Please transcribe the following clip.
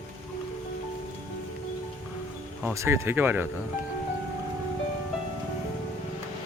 아, 색이 되게 화려하다.